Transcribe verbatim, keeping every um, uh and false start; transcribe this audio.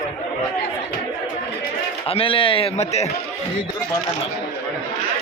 ಆಮೇಲೆ ಮತ್ತೆ.